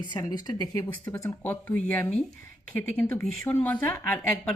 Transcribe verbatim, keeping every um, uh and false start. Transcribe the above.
স্যান্ডউইচটা দেখে বুঝতে পারছেন কত ইয়ামি, খেতে কিন্তু ভীষণ মজা। আর একবার।